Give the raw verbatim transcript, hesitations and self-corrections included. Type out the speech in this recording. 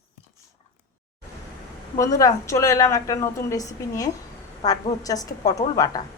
বন্ধুরা, চলে এলাম একটা নতুন রেসিপি নিয়ে। বাটবো হচ্ছে আজকে পটল বাটা।